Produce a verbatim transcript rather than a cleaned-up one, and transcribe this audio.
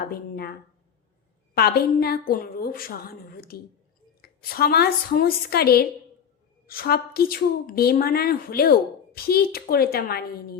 পাবেন না, পাবেন না কোনরূপ সহানুভূতি। সমাজ সংস্কারের সব কিছু বেমানান হলেও ফিট করে তা মানিয়ে নিন।